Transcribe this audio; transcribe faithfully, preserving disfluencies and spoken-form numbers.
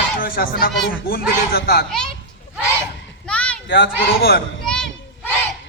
महाराष्ट्र शासनाकडून गुण दिले जातात. त्याचबरोबर.